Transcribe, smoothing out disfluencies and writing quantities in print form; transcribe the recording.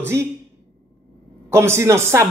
Di, kòmsi nan sa.